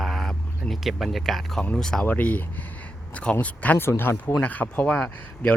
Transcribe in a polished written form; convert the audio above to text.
อันนี้เก็บบรรยากาศของอนุสาวรีย์ ของท่านสุนทรภู่นะครับ เพราะว่าเดี๋ยว